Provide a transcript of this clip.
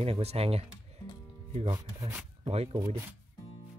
Cái này của Sang nha. Cứ gọt ra thôi, bỏ cái cùi đi.